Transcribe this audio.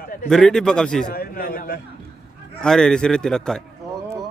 Birrii 100 qabsiise. Areeri sirriitti lakkaa'e.